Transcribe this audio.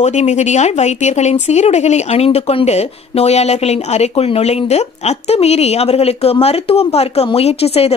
போதை மிகுதியால் வைத்தியர்களின் சீருடைகளை அணிந்து கொண்டு நோயாளர்களின் அறைக்குள் நுழைந்து அத்துமீறி அவர்களுக்கு மருத்துவம் பார்க்க முயற்சி செய்த.